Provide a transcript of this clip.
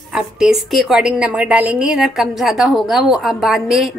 आप टेस्ट के अकॉर्डिंग नमक डालेंगे, अगर कम ज़्यादा होगा वो आप बाद में।